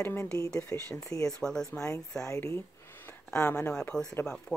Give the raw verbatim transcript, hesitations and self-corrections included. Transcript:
Vitamin D deficiency as well as my anxiety. Um, I know I posted about four.